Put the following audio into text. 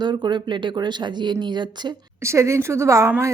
করে প্লেটে করে সাজিয়ে নিয়ে যাচ্ছে। সেদিন শুধু বাবা মা।